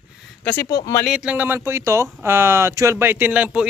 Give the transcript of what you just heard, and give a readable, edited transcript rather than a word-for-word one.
Kasi po maliit lang naman po ito, 12 by 10 lang po.